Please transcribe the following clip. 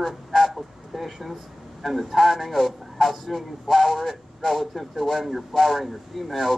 of applications and the timing of how soon you flower it relative to when you're flowering your females.